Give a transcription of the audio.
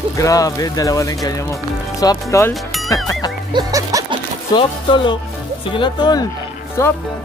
Grabe, dalawa ng ganyan mo. Swap, tol. Swap, tol, oh. Sige na, tol. Swap.